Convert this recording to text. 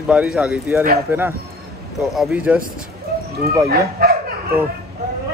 बारिश आ गई थी यार यहाँ पे ना, तो अभी जस्ट धूप आई है। तो।